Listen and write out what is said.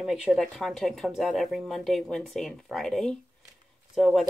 Make sure that content comes out every Monday, Wednesday, and Friday. So whether